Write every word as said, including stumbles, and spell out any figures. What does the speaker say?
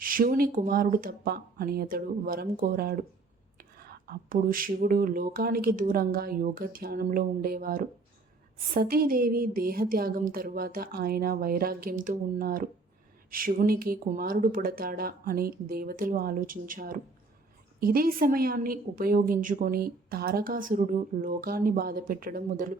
శివుని కుమారుడు తప్ప అని అతడు వరం కోరాడు. అప్పుడు శివుడు లోకానికి దూరంగా యోగ ధ్యానంలో ఉండేవారు. సతీదేవి దేహత్యాగం తరువాత ఆయన వైరాగ్యంతో ఉన్నారు. శివునికి కుమారుడు పుడతాడా అని దేవతలు ఆలోచించారు. ఇదే సమయాన్ని ఉపయోగించుకొని తారకాసురుడు లోకాన్ని బాధపెట్టడం మొదలు.